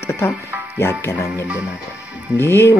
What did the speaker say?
ቀጥታ ያገናኝልናል። ይሄ።